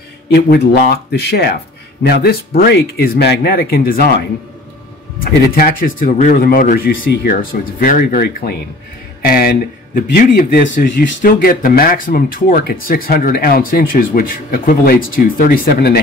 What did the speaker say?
It would lock the shaft. Now this brake is magnetic in design. It attaches to the rear of the motor as you see here, so it's very, very clean. And the beauty of this is you still get the maximum torque at 600 ounce inches, which equivalates to 37 and a